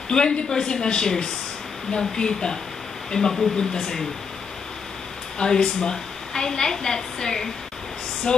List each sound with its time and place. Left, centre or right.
0.1 s a woman's voice: left
5.4 s a woman's voice: centre